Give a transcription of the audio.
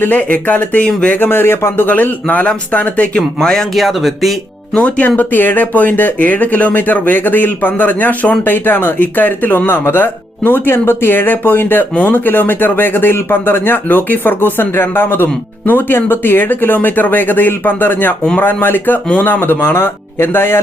എക്കാലത്തെയും വേഗമേറിയ പന്തുകളിൽ നാലാം സ്ഥാനത്തേക്കും മായാങ്ക് യാദവ് എത്തി. 157.7 കിലോമീറ്റർ വേഗതയിൽ പന്തെറിഞ്ഞ ഷോൺ ടൈറ്റാണ് ഇക്കാര്യത്തിൽ ഒന്നാമത്. 157.3 കിലോമീറ്റർ വേഗതയിൽ പന്തെറിഞ്ഞ ലോക്കി ഫെർഗൂസൺ രണ്ടാമതും 157 കിലോമീറ്റർ വേഗതയിൽ പന്തെറിഞ്ഞ ഉമ്രാൻ മാലിക് മൂന്നാമതുമാണ്. എന്തായാലും.